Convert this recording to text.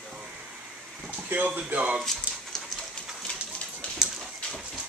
Kill the dog.